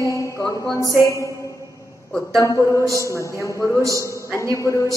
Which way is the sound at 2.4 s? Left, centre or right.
Left.